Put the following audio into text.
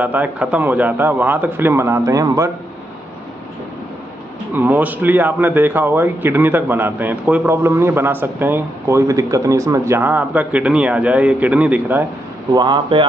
जाता है, ख़त्म हो जाता है, वहाँ तक फिल्म बनाते हैं। बट मोस्टली आपने देखा होगा कि किडनी तक बनाते हैं, तो कोई प्रॉब्लम नहीं है, बना सकते हैं, कोई भी दिक्कत नहीं इसमें। जहाँ आपका किडनी आ जाए, ये किडनी दिख रहा है, वहाँ पे।